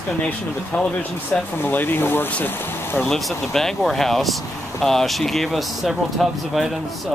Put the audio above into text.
Donation of a television set from a lady who works at or lives at the Bangor House. She gave us several tubs of items.